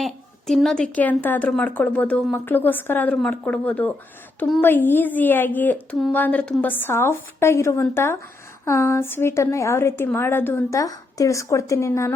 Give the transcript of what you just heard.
ತಿನ್ನೋದಕ್ಕೆ ಅಂತ ಆದರೂ ಮಾಡ್ಕೊಳ್ಬೋದು, ಮಕ್ಳಿಗೋಸ್ಕರ ಆದರೂ ಮಾಡ್ಕೊಡ್ಬೋದು. ತುಂಬ ಈಸಿಯಾಗಿ, ತುಂಬ ಅಂದರೆ ತುಂಬ ಸಾಫ್ಟಾಗಿರುವಂಥ ಸ್ವೀಟನ್ನು ಯಾವ ರೀತಿ ಮಾಡೋದು ಅಂತ ತಿಳಿಸ್ಕೊಡ್ತೀನಿ ನಾನು.